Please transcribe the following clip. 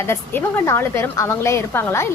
இவங்க 4 பேரும் அவங்களே இருப்பாங்களா?